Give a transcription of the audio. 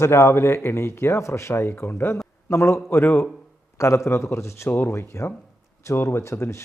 രാവിലെ എണീക്കുക, ഫ്രഷായിക്കൊണ്ട് നമ്മൾ ഒരു കലത്തിനകത്ത് കുറച്ച് ചോറ് വയ്ക്കുക. ചോറ് വെച്ചതിന്.